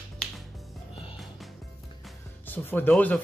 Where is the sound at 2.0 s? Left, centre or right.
Centre.